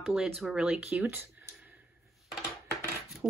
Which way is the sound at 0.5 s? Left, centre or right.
Centre.